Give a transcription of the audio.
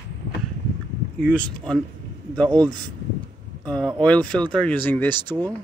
Used on the old oil filter using this tool.